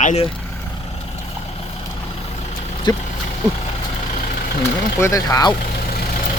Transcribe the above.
เลย จึ๊บ เปิดแต่เช้า